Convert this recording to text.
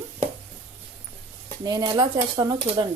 నేను ఎలా చేస్తానో చూడండి.